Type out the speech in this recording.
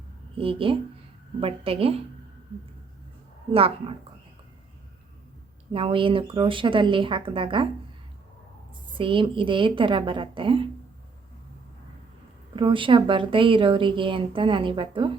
ಹೀಗೆ ಬಟ್ಟೆಗೆ ಲಾಕ್ ಮಾಡ್ಕೋಬೇಕು. ನಾವು ಏನು ಕ್ರೋಶದಲ್ಲಿ ಹಾಕಿದಾಗ ಸೇಮ್ ಇದೇ ಥರ ಬರುತ್ತೆ. ಕ್ರೋಶ ಬರದೇ ಇರೋರಿಗೆ ಅಂತ ನಾನಿವತ್ತು.